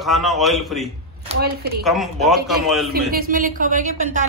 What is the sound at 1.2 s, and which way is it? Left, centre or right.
Speech, right.